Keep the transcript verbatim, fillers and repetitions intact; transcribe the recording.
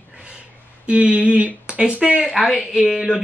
Y este, a ver, eh, lo